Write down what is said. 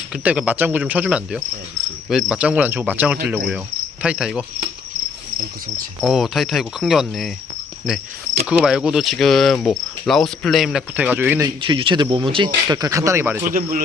그때 그 맞장구 좀 쳐주면 안 돼요? 네, 알겠습니다. 왜 맞장구를 안 치고 맞짱을 뜨려고 해요? 타이타이거? 앵크 성체. 타이타이거 큰 게 왔네. 네. 뭐 그거 말고도 지금 뭐 라오스 flame rack부터 해가지고 여기는 지금 유체들 뭐 뭐지? 간단하게 말해줘. Golden blue.